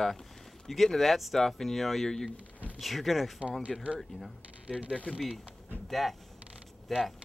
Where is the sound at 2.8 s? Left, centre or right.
Centre.